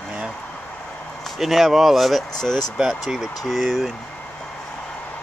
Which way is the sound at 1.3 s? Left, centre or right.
Centre.